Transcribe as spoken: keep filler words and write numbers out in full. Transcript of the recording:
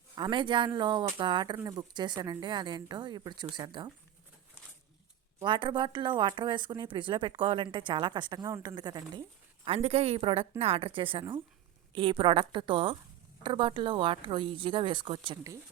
అమెజాన్లో ఒక ఆర్డర్ని బుక్ చేశానండి. అదేంటో ఇప్పుడు చూసేద్దాం. వాటర్ బాటిల్లో వాటర్ వేసుకుని ఫ్రిడ్జ్లో పెట్టుకోవాలంటే చాలా కష్టంగా ఉంటుంది కదండి. అందుకే ఈ ప్రోడక్ట్ని ఆర్డర్ చేశాను. ఈ ప్రోడక్ట్తో వాటర్ బాటిల్లో వాటర్ ఈజీగా వేసుకోవచ్చండి.